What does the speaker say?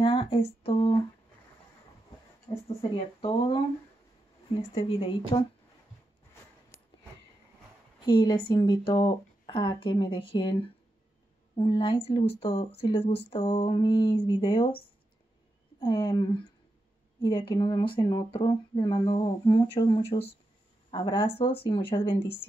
Ya esto sería todo en este videito. Y les invito a que me dejen un like si les gustó mis videos. Y de aquí nos vemos en otro. Les mando muchos, muchos abrazos y muchas bendiciones.